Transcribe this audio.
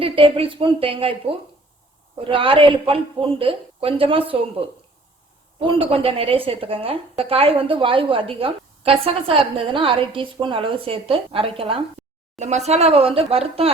2 table spoon தேங்காய் பூ, ஒரு 6-7 பல் பூண்டு, கொஞ்சமாக சோம்பு. பூண்டு கொஞ்சம் நிறைய சேர்த்துக்கோங்க. இந்த காய் வந்து வாயு அதிகம். கசகசா இருந்ததுன்னா அரை டீஸ்பூன் அளவு சேர்த்து அரைக்கலாம். இந்த மசாலாவை வந்து வறுத்தும்.